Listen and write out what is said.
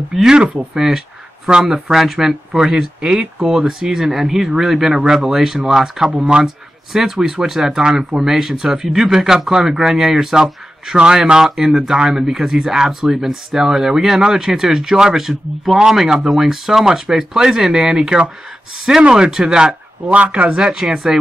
Beautiful finish from the Frenchman for his 8th goal of the season, and he's really been a revelation the last couple months since we switched to that diamond formation. So if you do pick up Clement Grenier yourself, try him out in the diamond because he's absolutely been stellar there. We get another chance here as Jarvis just bombing up the wing, so much space, plays it into Andy Carroll, similar to that Lacazette chance they